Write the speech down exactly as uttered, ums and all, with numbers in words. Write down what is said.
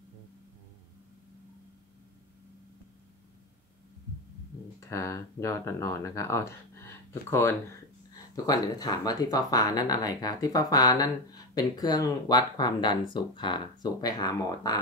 ค่ะยอดอ่อนๆนะคะอ๋อ ทุกคน ทุกคนเดี๋ยวจะถามว่าที่ฟ้าฟ้านั่นอะไรคะที่ฟ้าฟ้านั่นเป็นเครื่องวัดความดันสุขค่ะสุไปหาหมอตา